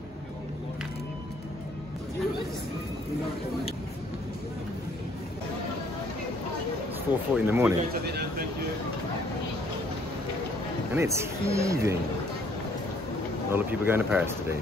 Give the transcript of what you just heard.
It's 4:40 in the morning. And it's heaving. A lot of people going to Paris today.